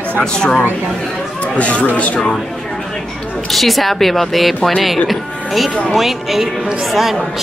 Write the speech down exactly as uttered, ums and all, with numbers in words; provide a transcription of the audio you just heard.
That's strong. This is really strong. She's happy about the eight point eight. eight point eight percent.